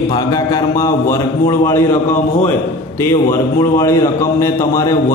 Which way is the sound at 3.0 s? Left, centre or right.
Centre.